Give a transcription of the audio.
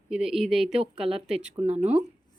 ఇదైతే ఒక కలర్ తెచ్చుకున్నాను.